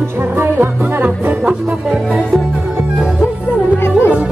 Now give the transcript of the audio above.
Černej lach na.